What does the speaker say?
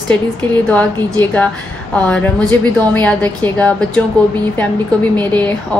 Studies के लिए दुआ कीजिएगा और मुझे भी दुआ में याद रखिएगा, बच्चों को भी, फैमिली को भी मेरे।